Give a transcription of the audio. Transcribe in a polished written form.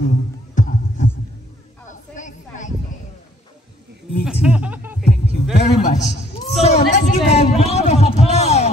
Path. I was so excited. Me too. Thank you very much. So let's give a round of applause.